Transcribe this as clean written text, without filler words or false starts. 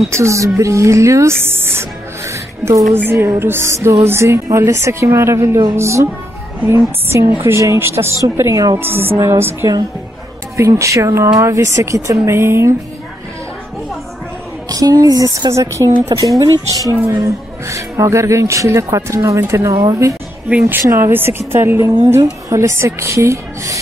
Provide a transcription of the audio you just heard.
Muitos brilhos. 12 euros, 12. Olha esse aqui maravilhoso. 25, gente. Tá super em alta esses negócios aqui, ó. 29, esse aqui também. 15, esse casaquinho tá bem bonitinho. Ó, gargantilha, 4,99. 29, esse aqui tá lindo. Olha esse aqui.